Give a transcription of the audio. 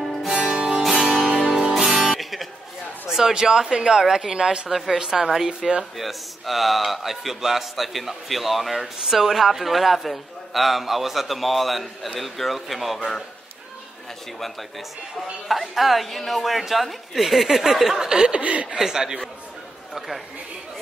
So Jonathan got recognized for the first time. How do you feel? Yes, I feel blessed. I feel honored. So what happened? What happened? I was at the mall and a little girl came over and she went like this. Hi, you know where Johnny? I said you were. Okay.